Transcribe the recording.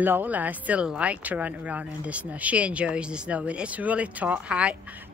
Lola still like to run around in the snow. She enjoys the snow. When it's really tall, high.